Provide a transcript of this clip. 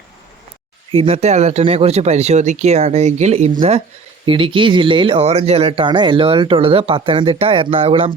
ഇന്നത്തെ അലർട്ടിനെ കുറിച്ച് പരിശോധിക്കുകയാണെങ്കിൽ ഇന്ന് ഇടുക്കി ജില്ലയിൽ ഓറഞ്ച് അലർട്ടാണ്. യെല്ലോ അലർട്ട് ഉള്ളത് പത്തനംതിട്ട, എറണാകുളം.